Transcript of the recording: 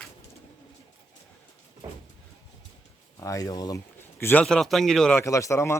Haydi oğlum. Güzel taraftan geliyorlar arkadaşlar ama.